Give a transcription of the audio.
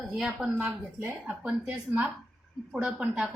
हे आपण माप घेतलंय, आपण तेच माप पुढं पण टाका.